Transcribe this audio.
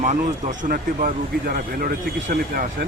মানুষ, দর্শনার্থী বা রোগী যারা ভেলোরে চিকিৎসা নিতে আসেন।